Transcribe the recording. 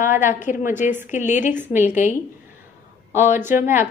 बाद आखिर मुझे इसकी लिरिक्स मिल गई और जो मैं।